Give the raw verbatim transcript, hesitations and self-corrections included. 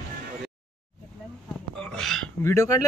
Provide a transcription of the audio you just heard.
Video काढले.